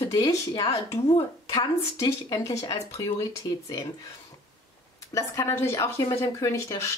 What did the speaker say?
Für dich, ja, du kannst dich endlich als Priorität sehen. Das kann natürlich auch hier mit dem König der